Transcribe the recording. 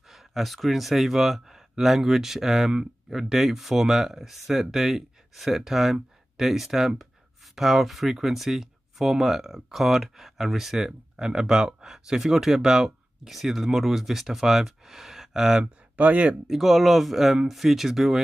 a screensaver, language, date format, set date, set time, date stamp, power frequency, format card, and reset, and about. So if you go to about, you can see that the model is Vista 5. But yeah, you got a lot of features built in.